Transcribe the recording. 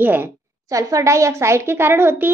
है? Sulphur dioxide के कारण होती।